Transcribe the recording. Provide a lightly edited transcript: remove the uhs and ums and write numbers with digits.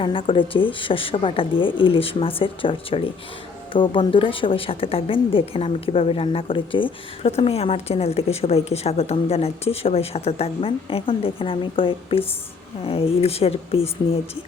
রান্না করেছি শস্য বাটা দিয়ে ইলিশ মাছের চচ্চড়ি। তো বন্ধুরা সবাই সাথে থাকবেন, দেখেন আমি কিভাবে রান্না করেছি। প্রথমে আমার চ্যানেল থেকে সবাইকে স্বাগতম জানাচ্ছি, সবাই সাথে থাকবেন। এখন দেখেন আমি কয়েক পিস ইলিশের পিস নিয়েছি।